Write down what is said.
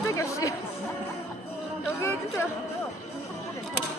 깜짝이야, 씨. 여기 해주세요.